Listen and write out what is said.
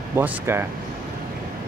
Boska.